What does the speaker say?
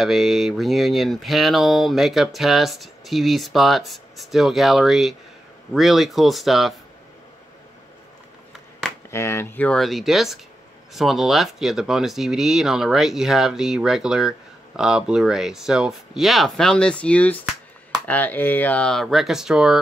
Have a reunion panel, makeup test, TV spots, still gallery, really cool stuff. And here are the disc. So on the left, you have the bonus DVD, and on the right, you have the regular Blu-ray. So yeah, found this used at a record store.